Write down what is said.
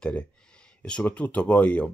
E soprattutto poi ho